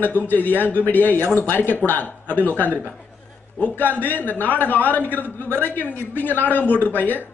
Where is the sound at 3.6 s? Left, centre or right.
Left.